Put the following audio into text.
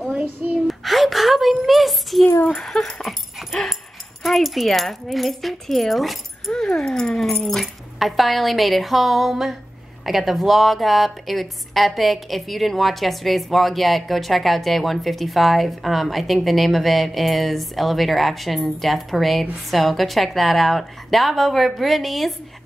Hi, Bob, I missed you. Hi, Zia. I missed you too. Hi. I finally made it home. I got the vlog up. It's epic. If you didn't watch yesterday's vlog yet, go check out day 155. I think the name of it is Elevator Action Death Parade. So go check that out. Now I'm over at Brittany's.